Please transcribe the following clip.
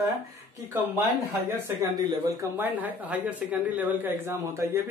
है कि combined higher secondary level, combined higher secondary level का एग्जाम होता है, ये भी।